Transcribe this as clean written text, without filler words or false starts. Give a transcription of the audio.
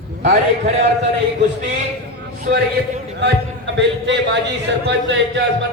आणि खऱ्या अर्थाने ही कुस्ती स्वर्गीय बेलते माजी सरपंच यांच्या.